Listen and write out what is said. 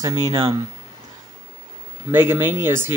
I mean, Megamania's here.